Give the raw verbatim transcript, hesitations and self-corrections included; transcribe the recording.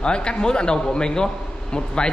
Đấy, cắt mỗi đoạn đầu của mình thôi, một vài.